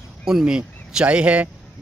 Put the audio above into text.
उनमें चाय है।